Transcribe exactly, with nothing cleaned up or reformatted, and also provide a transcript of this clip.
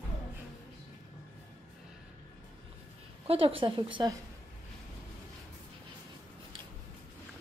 Kote kusafi kusafi.